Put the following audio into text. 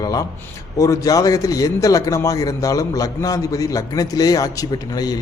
ஒரு ஜாதகத்தில் எந்த லக்னமாக இருந்தாலும் லக்னாதிபதி லக்னத்திலேயே ஆட்சி பெற்ற நிலையில்.